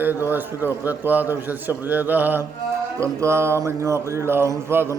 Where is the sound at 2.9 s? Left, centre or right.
Right.